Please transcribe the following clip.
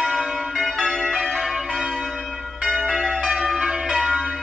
(no speech)